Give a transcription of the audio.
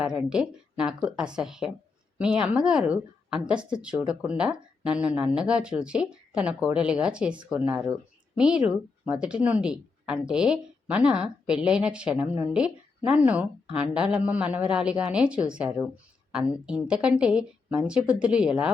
వారంటే నాకు అసహ్యం. మీ అమ్మగారు అంతస్తు చూడకుండా నన్ను నన్నుగా చూచి తన కోడలిగా చేసుకున్నారు. మీరు మొదటి నుండి, అంటే మన పెళ్ళైన క్షణం నుండి నన్ను ఆండాలమ్మ మనవరాలిగానే చూశారు. ఇంతకంటే మంచి బుద్ధులు ఎలా